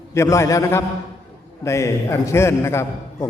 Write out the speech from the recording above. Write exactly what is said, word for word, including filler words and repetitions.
เรียบร้อยแล้วนะครับ ได้อัญเชิญนะครับองค์